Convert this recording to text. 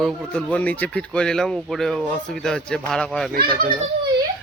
উপর তুলবো, নিচে ফিট করে নিলাম, উপরে অসুবিধা হচ্ছে, ভাড়া করা নেই তার জন্য।